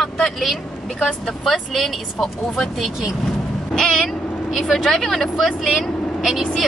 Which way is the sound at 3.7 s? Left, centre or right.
Centre.